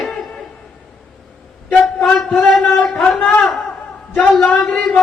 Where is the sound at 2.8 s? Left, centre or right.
Left.